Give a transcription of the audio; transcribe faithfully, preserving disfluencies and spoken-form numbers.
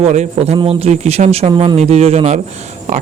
প্রধানমন্ত্রী কিষাণ সম্মান নিধি যোজনার।